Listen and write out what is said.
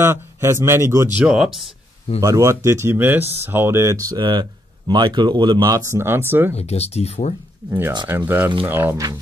Has many good jobs, but what did he miss? How did Michael Ole Madsen answer? I guess d4. Yeah, and then.